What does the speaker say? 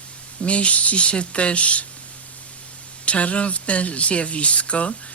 Mieści się też czarowne zjawisko.